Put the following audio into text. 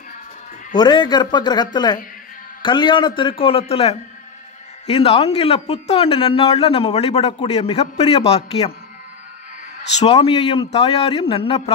ஒரே கர்ப்ப கிரகத்தில் கல்யாண திருக்கோலத்தில் இந்த ஆங்கில புத்தாண்டு நன்னாளில் நம்ம வழிபடக்கூடிய மிகப்பெரிய பாக்கியம். சுவாமியையும் தாயாரையும் நன்னா.